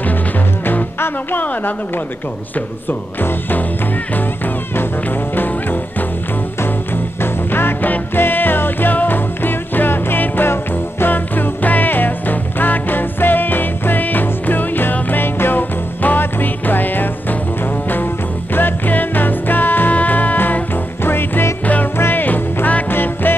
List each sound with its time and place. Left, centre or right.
0.7 s music: left
1.4 s speech: left
2.9 s speech: left
5.3 s music: left
7.2 s music: left